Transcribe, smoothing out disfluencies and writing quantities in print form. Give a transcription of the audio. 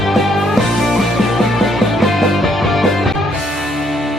(no speech)